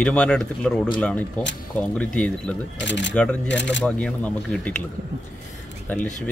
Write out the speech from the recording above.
തീരുമാനം എടുത്തിട്ടുള്ള റോഡുകളാണ് ഇപ്പോൾ കോൺക്രീറ്റ് ചെയ്തിട്ടുള്ളത്. അത് ഉദ്ഘാടനം ചെയ്യാനുള്ള ഭാഗ്യമാണ് നമുക്ക് കിട്ടിയിട്ടുള്ളത്. ധനലക്ഷ്മി.